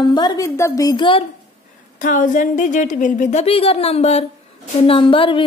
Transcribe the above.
Number with the bigger thousand digit will be the bigger number. The number